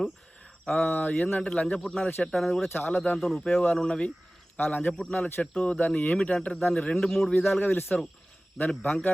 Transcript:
ఏంటంటే లంజపుట్నాల చెట్టు అనేది కూడా చాలా దాంతో ఉపయోగాలు ఉన్నవి. ఆ లంజపుట్నాల చెట్టు దాన్ని ఏమిటంటే దాన్ని 2-3 విధాలుగా పిలుస్తారు. దాన్ని బంక.